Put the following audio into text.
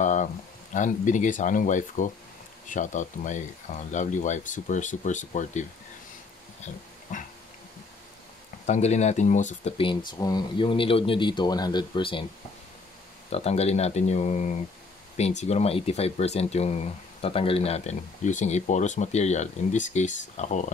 Binigay sa akin ng wife ko. Shout out to my lovely wife. Super, super supportive. Tanggalin natin most of the paint. So kung yung niload nyo dito 100%, tatanggalin natin yung paint. Siguro mga 85% yung tatanggalin natin using a porous material. In this case, ako,